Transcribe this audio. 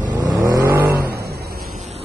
(no speech)